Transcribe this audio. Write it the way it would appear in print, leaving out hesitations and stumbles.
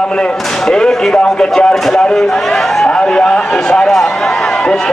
सामने एक ही गांव के चार खिलाड़ी और यहाँ इशारा कुछ।